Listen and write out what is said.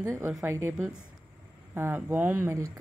ஒரு 5 tables warm milk.